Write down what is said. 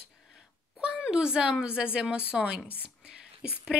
Quando usamos as emoções?